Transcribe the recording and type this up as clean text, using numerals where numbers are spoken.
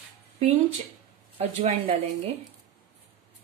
Pinch अजवाइन डालेंगे।